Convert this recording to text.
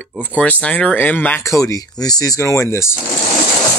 Of course, Snyder and Matt Cody. Let me see who's gonna win this.